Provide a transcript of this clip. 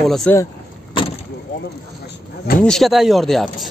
Xohlasa minishga tayyor deyapti.